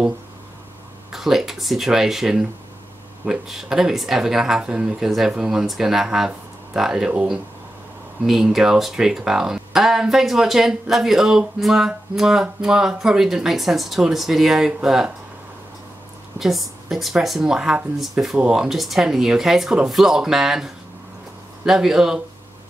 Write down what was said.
Clique situation, which I don't think it's ever going to happen because everyone's going to have that little mean girl streak about them. Thanks for watching. Love you all. Mwah, mwah, mwah. Probably didn't make sense at all this video, but just expressing what happens before. I'm just telling you, okay? It's called a vlog, man. Love you all.